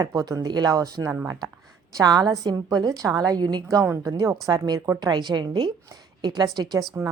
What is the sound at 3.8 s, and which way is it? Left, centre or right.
A woman's voice, right.